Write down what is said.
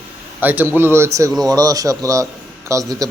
আইটেমগুলো রয়েছে এগুলো অর্ডার আসে, আপনারা কাজ নিতে।